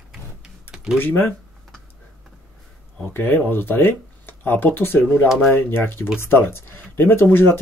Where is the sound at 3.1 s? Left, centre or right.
Left.